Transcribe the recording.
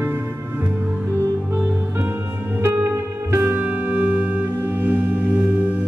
(no speech)